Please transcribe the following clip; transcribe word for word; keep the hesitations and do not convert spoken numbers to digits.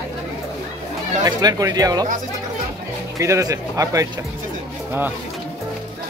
Explain কৰি দিয়া অলপ। किधर से आपका इच्छा। हाँ।